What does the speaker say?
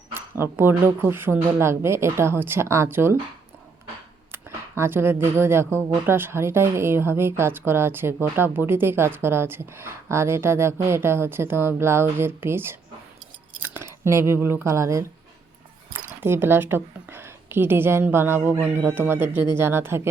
আর পরলেও খুব সুন্দর লাগবে। এটা হচ্ছে আঁচল। আঁচলের দিকেও দেখো গোটা শাড়িটাই এইভাবেই কাজ করা আছে, গোটা বডিতেই কাজ করা আছে। আর এটা দেখো, এটা হচ্ছে তোমার ব্লাউজের piece, navy blue কালারের। তো এই ব্লাউজটা কী ডিজাইন বানাবো বন্ধুরা, তোমাদের যদি জানা থাকে।